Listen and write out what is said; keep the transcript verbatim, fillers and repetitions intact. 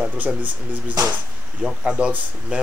Interested in this in this business, young adults, men.